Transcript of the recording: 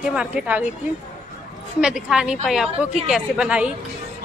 Market आ गई थी, मैं दिखा नहीं पाई आपको कि कैसे बनाई।